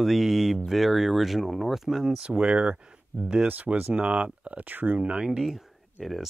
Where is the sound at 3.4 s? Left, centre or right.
Right.